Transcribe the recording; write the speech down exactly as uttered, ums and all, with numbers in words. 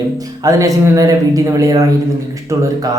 അതിനുശേഷം നിങ്ങൾ നേരെ വീട്ടിൽ നിന്ന് വെളിയിറങ്ങിയിട്ട് നിങ്ങൾക്ക് ഇഷ്ടമുള്ള ഒരു കാർ.